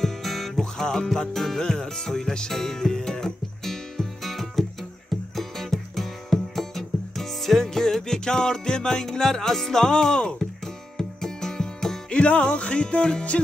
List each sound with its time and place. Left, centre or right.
0.0 s music: centre
12.1 s music: left